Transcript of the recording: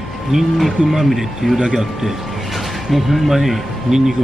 ニンニクまみれっていうだけあって、もうほんまにニンニク。